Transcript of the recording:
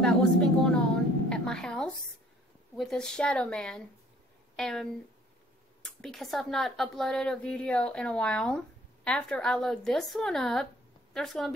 About what's been going on at my house with this Shadowman. And because I've not uploaded a video in a while, after I load this one up, there's going to